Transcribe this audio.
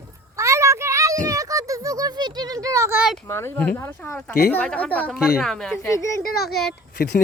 Rocket আলে কত সুন্দর ফিটিং একটা রকেট। মানুষ ভালো ভালো শহর কি? সবাই যখন প্রথমবার গ্রামে আসে। ফিটিং একটা রকেট। ফিতিনি।